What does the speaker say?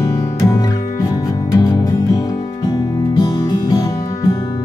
(no speech)